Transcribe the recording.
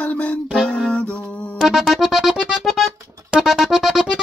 Mentado.